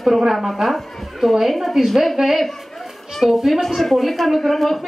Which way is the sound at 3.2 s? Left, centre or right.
Centre.